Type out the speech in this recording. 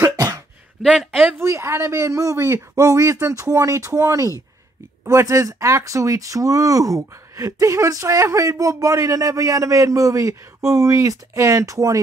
Than every animated movie released in 2020, which is actually true. Demon Slayer made more money than every animated movie released in 20.